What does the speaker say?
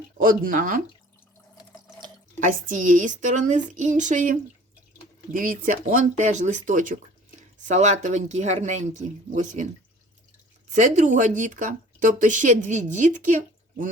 Одна. А з цієї сторони, з іншої, дивіться, он теж листочок. Салатовенький, гарненький. Ось він. Це друга дітка. Тобто ще дві дітки.